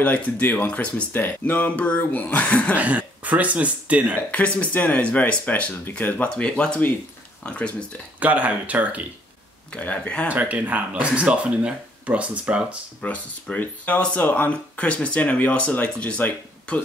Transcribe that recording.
We like to do on Christmas Day. Number one. Christmas dinner. Christmas dinner is very special because what do we eat on Christmas Day? Gotta have your turkey. Gotta have your ham. Turkey and ham. Like some stuffing in there. Brussels sprouts. Brussels sprouts. Also on Christmas dinner we also like to just like put